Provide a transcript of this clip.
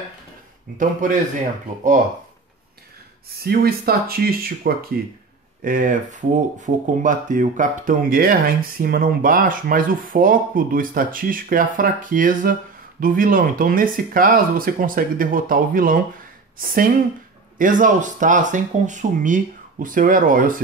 Então, por exemplo, ó, se o estatístico aqui for combater o Capitão Guerra em cima, não baixo, mas o foco do estatístico é a fraqueza do vilão. Então, nesse caso, você consegue derrotar o vilão sem exaustar, sem consumir o seu herói. Ou seja,